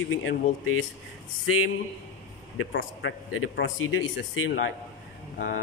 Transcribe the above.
Receiving end voltage, same, the procedure is the same like.